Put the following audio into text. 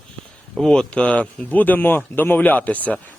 От, будемо домовлятися.